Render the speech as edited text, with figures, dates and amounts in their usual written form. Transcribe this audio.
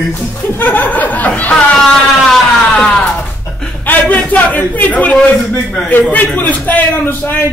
Hey, Rich, talk, if Rich That was his nickname. If Rich would have stayed on the same